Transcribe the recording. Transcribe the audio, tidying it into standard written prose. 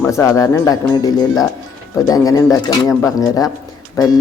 നമ്മൾ സാധാരണ ഉണ്ടാക്കുന്ന ഇഡ്ഡലിയല്ല. അപ്പോൾ ഇതെങ്ങനെ ഉണ്ടാക്കാമെന്ന് ഞാൻ പറഞ്ഞുതരാം. അപ്പോൾ.